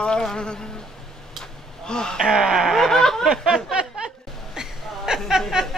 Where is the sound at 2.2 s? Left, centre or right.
Centre.